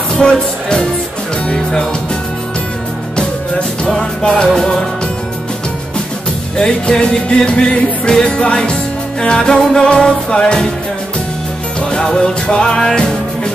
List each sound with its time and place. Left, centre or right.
0.1 s music: left
3.8 s music: centre
6.5 s music: left
11.9 s music: centre